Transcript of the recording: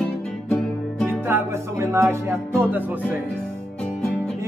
E trago essa homenagem a todas vocês.